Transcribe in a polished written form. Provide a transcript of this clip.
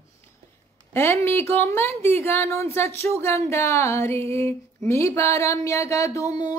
E mi commenti ca non sacciu cantari, mi pari a mia ca tu